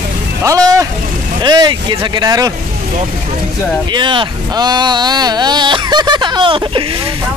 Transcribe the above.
Hello, ए के छ केटाहरू?